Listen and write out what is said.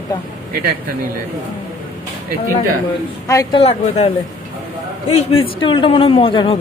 এটা একটা নিলে এই তিনটা। আরেকটা লাগবে তাহলে। এই ভেজিটেবলটা মনে হয় মজার হবে।